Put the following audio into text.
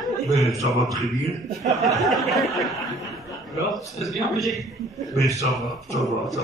Mais ça va très bien. Alors, ça se passe bien, Roger? Mais ça va, ça va, ça.